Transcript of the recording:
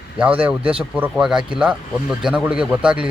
ಯಾವುದೇ ಉದ್ದೇಶಪೂರ್ವಕವಾಗಿ ಹಾಕಿಲ್ಲ, ಒಂದು ಜನಗಳಿಗೆ ಗೊತ್ತಾಗಲಿ.